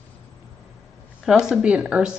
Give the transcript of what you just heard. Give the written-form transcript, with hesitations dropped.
Could also be an earth